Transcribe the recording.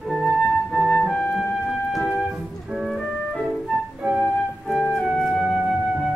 (no speech)